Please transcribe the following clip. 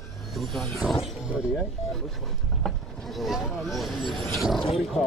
38. 45.